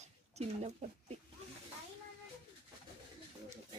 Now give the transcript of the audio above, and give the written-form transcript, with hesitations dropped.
చిన్న పత్తి.